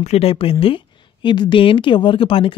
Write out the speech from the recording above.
Complete అయిపోయింది. ఇది దేనికి ఎవరికి పనికి.